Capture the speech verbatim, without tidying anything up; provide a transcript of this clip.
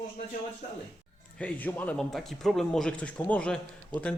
Można działać dalej. Hej, ziomale, mam taki problem, może ktoś pomoże, bo ten